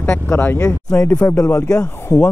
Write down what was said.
टैक कराएंगे। 95 डलवा क्या?